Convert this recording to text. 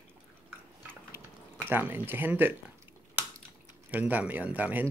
그 다음에 이제 핸들 연 다음에.